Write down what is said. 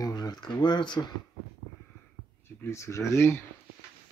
Уже открываются. Теплицы жарень.